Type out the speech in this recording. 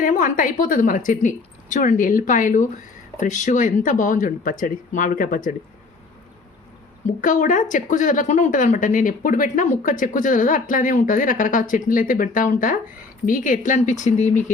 ఏమో అంత అయిపోతుంది మన చట్నీ. చూడండి ఎల్లిపాయలు ఫ్రెష్గా ఎంత బాగుంది చూడండి పచ్చడి, మామిడికాయ పచ్చడి. ముక్క కూడా చెక్కు చెదరకుండా ఉంటుంది అనమాట. నేను ఎప్పుడు పెట్టినా ముక్క చెక్కు చెదరదు, అట్లానే ఉంటుంది. రకరకాల చట్నీలు అయితే పెడతా ఉంటా. మీకు ఎట్లా అనిపించింది, మీకు?